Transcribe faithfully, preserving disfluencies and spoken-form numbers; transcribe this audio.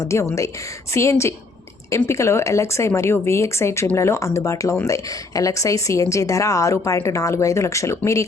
మధ్య ఉంది. సిఎన్జి ఎంపికలో ఎల్ఎక్స్ఐ మరియు విఎక్స్ఐ ట్రిమ్లలో అందుబాటులో ఉంది. ఎల్ఎక్స్ఐ సిఎన్జి ధర ఆరు పాయింట్ నాలుగు ఐదు లక్షలు. మీరు.